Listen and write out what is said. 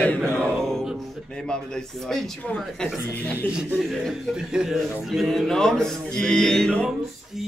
Mnou. My máme tady zpěváky. Jenom stín.